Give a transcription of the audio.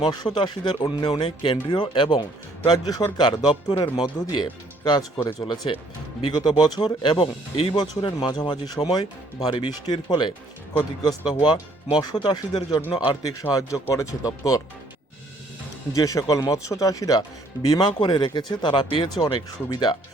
মৎস্য চাষীদের উন্নয়নে কেন্দ্রীয় এবং রাজ্য সরকার দপ্তরের মধ্য দিয়ে কাজ করে চলেছে। বিগত বছর এবং এই বছরের মাঝামাঝি সময় ভারী বৃষ্টির ফলে ক্ষতিগ্রস্ত হওয়া মৎস্য চাষীদের জন্য আর্থিক সাহায্য করেছে দপ্তর। যে সকল মৎস্য চাষিরা বীমা করে রেখেছে, তারা পেয়েছে অনেক সুবিধা।